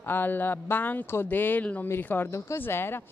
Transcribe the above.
al banco del non mi ricordo cos'era.